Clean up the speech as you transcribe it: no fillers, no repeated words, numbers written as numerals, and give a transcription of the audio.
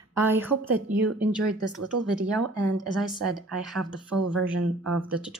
I hope that you enjoyed this little video, and as I said, I have the full version of the tutorial.